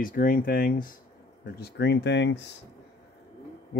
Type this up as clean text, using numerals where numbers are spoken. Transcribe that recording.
These green things are just green things.